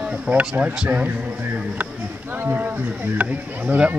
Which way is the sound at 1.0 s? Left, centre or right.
Right.